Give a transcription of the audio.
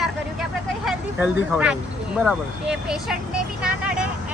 કર્યું કે આપણે કઈ હેલ્ધી હેલ્ધી ખવડાવીએ, બરાબર. કે પેશન્ટને બી ના નડે.